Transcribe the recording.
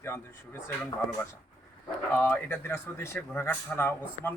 আন্তরিক শুভেচ্ছা এবং ভালোবাসা। এটা দিনাজপুর ডিস্ট্রিক্ট ঘোড়াঘাট থানা ওসমান।